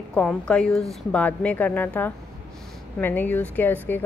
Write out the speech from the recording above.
Comb का use बाद में करना था, मैंने यूज़ किया, इसके।